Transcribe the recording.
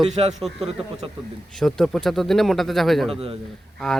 70 থেকে 75 দিন। 70-75 দিনে মোটা তাজা হয়ে যাবে। মোটা হয়ে যাবে। আর।